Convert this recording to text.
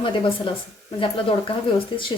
मध्ये बसेल असं, म्हणजे आपला दोडका हा व्यवस्थित.